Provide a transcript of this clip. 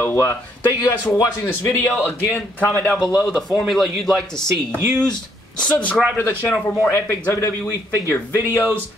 Thank you guys for watching this video. Again, comment down below the formula you'd like to see used. Subscribe to the channel for more epic WWE figure videos.